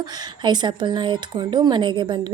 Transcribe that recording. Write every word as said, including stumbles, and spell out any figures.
Ice ಆಪಲ್ನ ಎತ್ಕೊಂಡು ಮನೆಗೆ ಬಂದ್ವಿ.